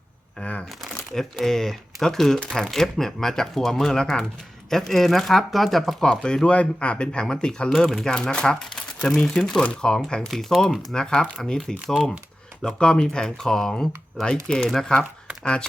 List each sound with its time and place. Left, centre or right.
0.3 s a sound: left
0.8 s speech: centre
6.1 s speech: centre
7.8 s speech: centre
8.1 s speech: centre